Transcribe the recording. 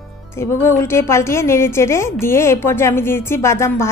তো এভাবে উল্টে পাল্টিয়ে নেড়ে চেড়ে দিয়ে এ পর্যায়ে আমি দিয়েছি বাদাম।